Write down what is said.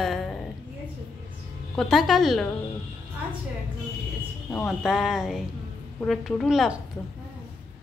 কোথাকার লোক? ও তাই, পুরো টুরু লাভ তো।